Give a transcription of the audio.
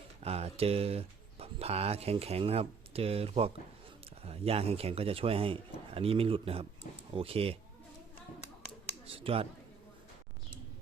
เจอผาแข็งๆนะครับ เจอพวก หญ้าแข็งๆก็จะช่วยให้ อันนี้ไม่หลุดนะครับ โอเค สุดยอด